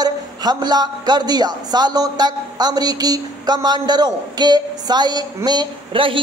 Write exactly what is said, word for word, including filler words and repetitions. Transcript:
हमला कर दिया। सालों तक अमेरिकी कमांडरों के साये में रही।